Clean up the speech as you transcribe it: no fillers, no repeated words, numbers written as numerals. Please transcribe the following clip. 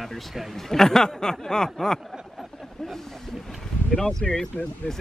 Blatherskite. In all seriousness, this